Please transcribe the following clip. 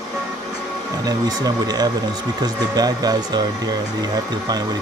And then we see them with the evidence because the bad guys are there and they have to find a way to